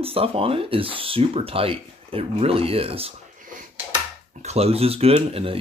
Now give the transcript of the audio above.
Stuff on it is super tight. It really is. Closes good, and